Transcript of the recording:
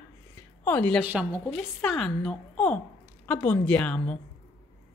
O li lasciamo come stanno o abbondiamo.